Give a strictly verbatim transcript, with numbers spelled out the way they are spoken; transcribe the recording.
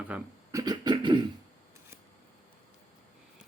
นะครับ